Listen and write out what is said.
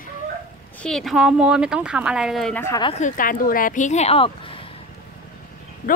ฉีดฮอร์โมนไม่ต้องทำอะไรเลยนะคะ ก็คือการดูแลพริกให้ออก